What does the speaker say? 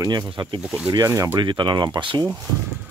Ini satu pokok durian yang boleh ditanam dalam pasu.